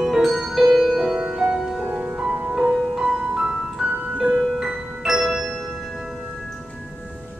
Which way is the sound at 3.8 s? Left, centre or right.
Right.